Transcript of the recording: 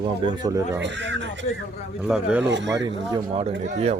அப்படின்னு சொல்லிடுறாங்க. நல்லா வேலூர் மாதிரி இங்கேயும் மாடு நிறைய.